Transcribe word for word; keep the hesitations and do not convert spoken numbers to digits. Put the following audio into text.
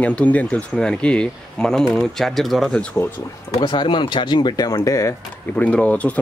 ఎంత ఉంది అని తెలుసుకునే దానికి మనము ఛార్జర్ ద్వారా తెలుసుకోవచ్చు. ఒకసారి మనం ఛార్జింగ్ పెట్టామంటే ఇప్పుడు ఇందులో చూస్తున్న.